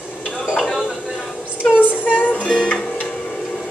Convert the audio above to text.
Oh, so sad.